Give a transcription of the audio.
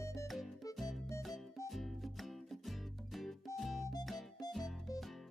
(no speech)